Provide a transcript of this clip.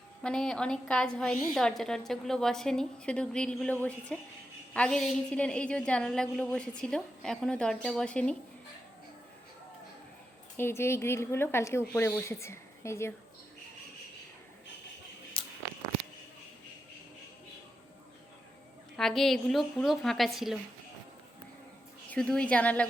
মানে অনেক কাজ হয়নি, দরজা টরজাগুলো বসেনি, শুধু গ্রিলগুলো বসেছে। আগে দেখেছিলেন এই যে জানালাগুলো বসেছিল, এখনও দরজা বসেনি। এই যে এই গ্রিলগুলো কালকে উপরে বসেছে। এই যে আগে এগুলো পুরো ফাঁকা ছিল, শুধু ওই জানালা।